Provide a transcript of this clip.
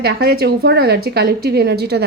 দেখা যাচ্ছে ওভারঅল আর যে কালেকটিভ এনার্জিটা।